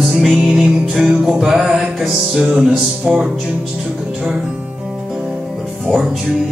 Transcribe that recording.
Meaning to go back as soon as fortunes took a turn, but fortune.